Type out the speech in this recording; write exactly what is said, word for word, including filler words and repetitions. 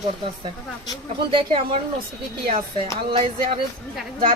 করতেছে। এখন দেখে আমার নসিবে কি আছে, আল্লাহ যে আরে।